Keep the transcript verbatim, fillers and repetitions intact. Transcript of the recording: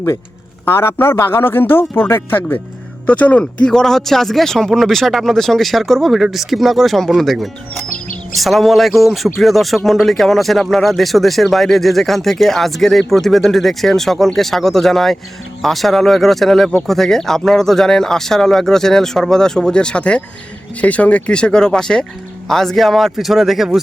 আর আপনার বাগানও কিন্তু প্রোটেক্ট থাকবে। তো চলুন, কি করা হচ্ছে আজকে সম্পূর্ণ বিষয়টা আপনাদের সঙ্গে শেয়ার করব, ভিডিওটি স্কিপ না করে সম্পূর্ণ দেখবেন। সালামু আলাইকুম সুপ্রিয় দর্শক মণ্ডলী, কেমন আছেন আপনারা? দেশ ও দেশের বাইরে যে যেখান থেকে আজকের এই প্রতিবেদনটি দেখছেন সকলকে স্বাগত জানাই আশার আলো এগ্রো চ্যানেলের পক্ষ থেকে। আপনারা তো জানেন আশার আলো এগ্রো চ্যানেল সর্বদা সবুজের সাথে, সেই সঙ্গে কৃষকেরও পাশে। আজকে আমার পিছনে দেখে বুঝতে